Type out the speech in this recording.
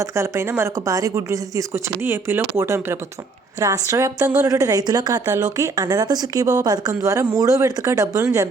పథకాలపైన మరొక భారీ good news అయితే తీసుకొచ్చింది ఏపీలో కూటమి ప్రభుత్వం. రాష్ట్ర వ్యాప్తంగా ఉన్నటువంటి రైతుల ఖాతాల్లోకి అన్నదాత సుఖీభవ పథకం ద్వారా మూడో విడతగా డబ్బులను జమ.